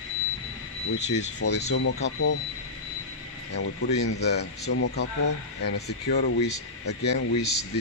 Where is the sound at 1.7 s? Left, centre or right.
Left.